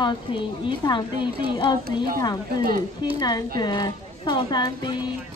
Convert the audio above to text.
请以场地第21场次新南决寿山 B。